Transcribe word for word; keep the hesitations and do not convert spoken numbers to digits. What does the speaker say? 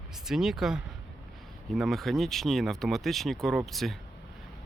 Сценіка і на механічній, і на автоматичній коробці.